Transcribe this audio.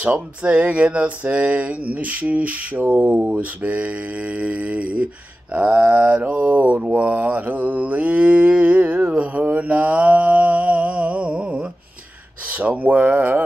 Something in the things she shows me. I don't want to leave her now. Somewhere.